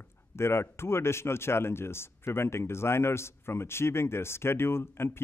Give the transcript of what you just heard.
there are two additional challenges preventing designers from achieving their schedule and